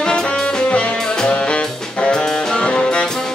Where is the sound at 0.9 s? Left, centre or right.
Centre.